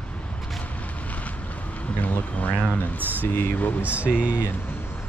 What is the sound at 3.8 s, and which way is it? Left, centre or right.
Speech, right.